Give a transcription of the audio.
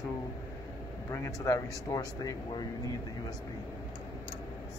To bring it to that restore state where you need the USB.